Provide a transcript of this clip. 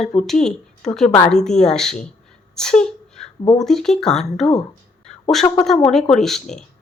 পুটি, তোকে বাড়ি দিয়ে আসি। ছি, বৌদির কি কাণ্ড! ওসব কথা মনে করিস নে।